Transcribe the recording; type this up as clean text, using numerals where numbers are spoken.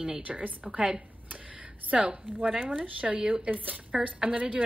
Teenagers, okay? So what I want to show you is first, I'm going to do it.